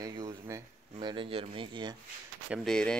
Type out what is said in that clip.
Use में, made in Germany की है। हम दे रहे हैं।